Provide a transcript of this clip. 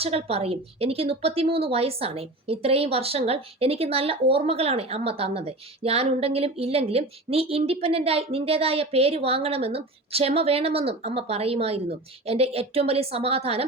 പറയും. എനിക്ക് 33 വയസ്സാണ്. ഇത്രയും വർഷങ്ങൾ എനിക്ക് നല്ല ഓർമ്മകളാണ് അമ്മ തന്നത്. ഞാനുണ്ടെങ്കിലും ഇല്ലെങ്കിലും നീ ഇൻഡിപെൻഡന്റായി നിന്റേതായ പേര് വാങ്ങണമെന്നും ക്ഷമ വേണമെന്നും അമ്മ പറയുമായിരുന്നു. എന്റെ ഏറ്റവും വലിയ സമാധാനം.